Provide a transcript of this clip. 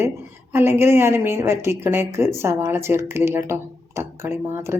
അല്ലെങ്കിൽ ഞാൻ മീൻ വറ്റിക്കണേക്ക് സവാള ചേർക്കലില്ല കേട്ടോ, തക്കാളി മാത്രം.